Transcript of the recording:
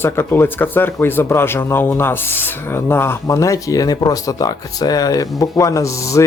Ця католицька церква і зображена у нас на монеті не просто так. Це буквально з